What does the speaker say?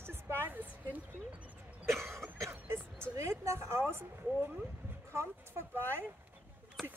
Das Bein ist hinten. Es dreht nach außen oben, kommt vorbei, zieht.